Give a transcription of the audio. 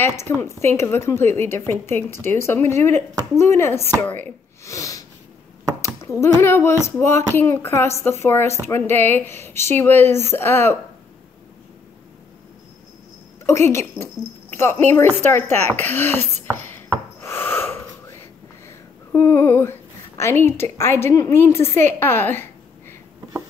I have to think of a completely different thing to do, so I'm going to do a Luna story. Luna was walking across the forest one day. She was, okay, let me restart that, because I didn't mean to say.